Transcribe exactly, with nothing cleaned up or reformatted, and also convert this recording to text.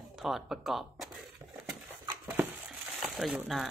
ถอดประกอบ ก็อยู่หน้า